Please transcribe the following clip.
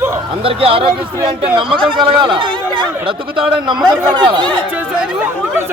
అందరికీ ఆరోగ్యశ్రీ అంటే నమ్మకం కలగాల, బ్రతుకుతాడని నమ్మకం కలగాల. చేశాడు.